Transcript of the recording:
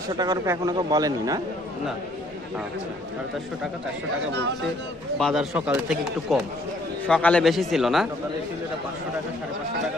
400 টাকার উপরে এখনো কেউ বলেনি না? না। আচ্ছা। 450 টাকা, 400 টাকা বলছে। বাজার সকাল থেকে একটু কম। সকালে বেশি ছিল না? সকালে ছিল এটা 500 টাকা, 550 টাকা।